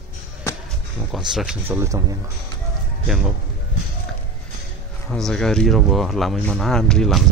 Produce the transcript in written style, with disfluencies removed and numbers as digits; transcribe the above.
Construction choli tongo yango. O jaga ri rok bo lamai mano, ani ri lamjak.